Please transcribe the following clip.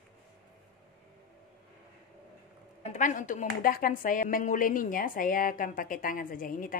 Teman-teman, untuk memudahkan saya menguleninya, saya akan pakai tangan saja. Ini